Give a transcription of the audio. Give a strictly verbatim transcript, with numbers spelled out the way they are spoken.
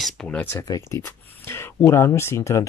Spuneți efectiv. Uranus intră.